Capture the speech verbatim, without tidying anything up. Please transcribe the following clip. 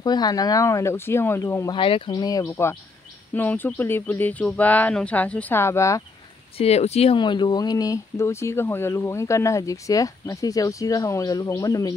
ꯑꯩꯈꯣꯏ ꯍꯥꯟꯅ ꯑꯉꯥꯡ ꯑꯣꯏꯔꯤꯉꯩꯗ ꯎꯆꯤ ꯍꯪꯉꯣꯏ ꯂꯨꯍꯣꯡꯕ ꯍꯥꯏꯔ ꯈꯪꯅꯩꯌꯦꯕꯀꯣ। ꯅꯣꯡꯁꯨ ꯄꯨꯂꯤ ꯄꯨꯂꯤ ꯆꯨꯕ, ꯅꯨꯡꯁꯥꯁꯨ ꯁꯥꯕ, ꯁꯤ ꯎꯆꯤ ꯍꯪꯉꯣꯏ ꯂꯨꯍꯣꯡꯉꯤꯅꯤ। ꯑꯗꯣ ꯎꯆꯤꯒ ꯍꯪꯉꯣꯏꯒ ꯂꯨꯍꯣꯡꯉꯤ ꯀꯟꯅ ꯍꯧꯖꯤꯛꯁꯦ। ꯉꯁꯤꯁꯦ ꯎꯆꯤꯒ ꯍꯪꯉꯣꯏꯒ ꯂꯨꯍꯣꯡꯕ ꯅꯨꯃꯤꯠ।